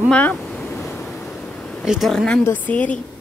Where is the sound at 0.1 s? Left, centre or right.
Centre.